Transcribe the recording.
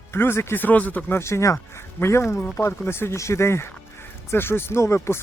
Плюс якийсь розвиток, навчання. В моєму випадку на сьогоднішній день це щось нове по.